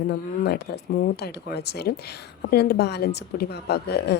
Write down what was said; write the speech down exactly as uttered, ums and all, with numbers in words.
നന്നായിട്ട് നല്ല സ്മൂത്തായിട്ട് കുഴച്ച് തരും. അപ്പോൾ ഞാൻ ബാലൻസ് പൊടി വാപ്പാക്ക്.